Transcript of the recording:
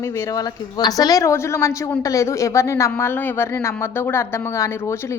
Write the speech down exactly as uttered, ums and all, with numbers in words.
వేరే వాళ్ళకి ఇవ్వద్దు. అసలే రోజులు మంచిగా ఉంటలేదు, ఎవరిని నమ్మాలో ఎవరిని నమ్మొద్దో కూడా అర్థం కాని రోజులు.